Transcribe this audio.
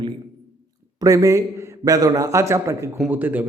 প্রেমে বেদনা আজ আপনাকে ঘুমোতে দেবে।